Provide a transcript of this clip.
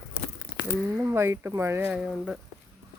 എന്നും വൈകിട്ട് മഴയായതുകൊണ്ട്.